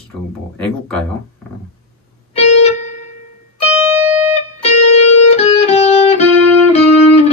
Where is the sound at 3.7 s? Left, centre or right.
Centre.